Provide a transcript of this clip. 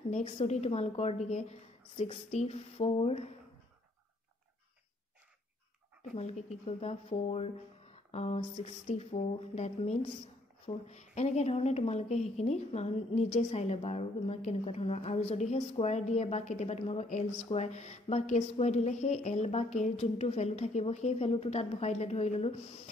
Next যদি তোমালোকৰ দিয়ে 64, তোমালোকে কি কৰিবা? 4 64, that means 4। এনেকৈ ধৰণে তোমালোকে সেইখিনি নিজে চাই ল'বা আৰু তোমাৰ কেনেকুৱা ধৰণৰ। আৰু যদিহে স্কোৱাৰ দিয়ে বা কেতিয়াবা তোমালোকৰ এল স্কোৱাৰ বা কে স্কোৱাৰ দিলে, সেই এল বা কেৰ যোনটো ভেলু থাকিব, সেই ভেলুটো তাত বহাই দিলে, ধৰি ল'লোঁ।